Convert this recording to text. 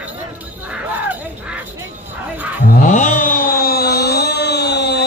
ఆ!